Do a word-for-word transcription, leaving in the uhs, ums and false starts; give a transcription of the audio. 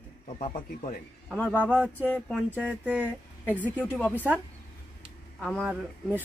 তো পাপা কি করেন? আমার বাবা হচ্ছে পঞ্চায়েতে এক্সিকিউটিভ অফিসার। আমার মেসো।